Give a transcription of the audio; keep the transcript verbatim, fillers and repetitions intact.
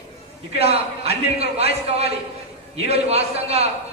ఇక్కడ అన్ని రకాల వాయిస్ కావాలి. ఈ రోజు వాస్తవంగా.